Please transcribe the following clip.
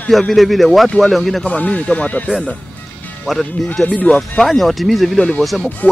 Pia vile vile watu wale wengine kama mimi, kama watapenda, itabidi wafanye watimize vile walivyosema.